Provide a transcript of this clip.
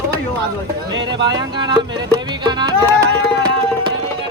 मेरे बायांगाना मेरे देवी गाना, मेरे बायांगाना मेरे देवी.